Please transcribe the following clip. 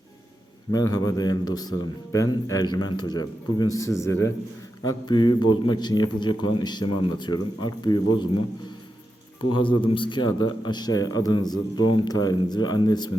Merhaba değerli dostlarım, ben Ercüment Hoca. Bugün sizlere akbüyüyü bozmak için yapılacak olan işlemi anlatıyorum. Akbüyü bozumu, bu hazırladığımız kağıda aşağıya adınızı, doğum tarihinizi ve anne isminizi